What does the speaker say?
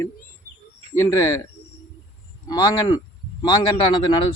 இன்று மாங்கன்றானது நடவு.